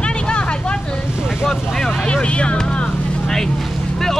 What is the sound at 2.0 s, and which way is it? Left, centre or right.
Speech, left.